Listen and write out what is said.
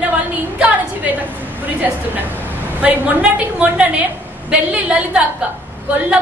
వాళ్ళని ఇంకా అణచివేతకు గురి చేస్తున్నారు. మరి మొన్నటికి మొన్ననే బెల్లి లలిత అక్క గొల్ల